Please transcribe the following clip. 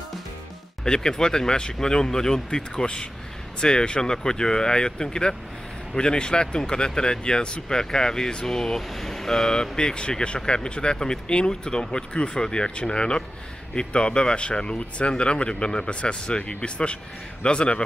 Egyébként volt egy másik nagyon-nagyon titkos célja is annak, hogy eljöttünk ide. Ugyanis láttunk a neten egy ilyen szuper kávézó, pékséges akármicsodát, amit én úgy tudom, hogy külföldiek csinálnak itt a Bevásárló utcán, de nem vagyok benne ebben 100%-ig biztos. De az a neve,